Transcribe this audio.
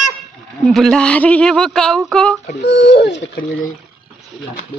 बुला रही है वो काऊ को। खड़ी हो जाइए, इस पे खड़ी हो जाइए।